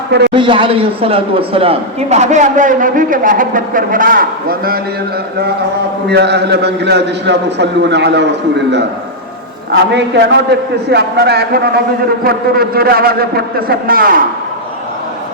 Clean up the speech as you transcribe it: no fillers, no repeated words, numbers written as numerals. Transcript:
النبي عليه الصلاة والسلام. কিভাবে আমরা এই নবীকে মহব্বত করব না? وما لي لا أراكم يا أهل بنغلاديش لا تصلون على رسول الله. আমি কেন দেখতেছি আপনারা এখনো নবীজির উপর দুরূদ জোরে আওয়াজে পড়তেছেন না?